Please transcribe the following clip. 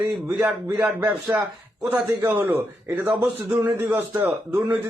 বিরাট বিরাট ব্যবসা কোথা থেকে হলো? এটা তো অবশ্যই দুর্নীতিগ্রস্ত, দুর্নীতি।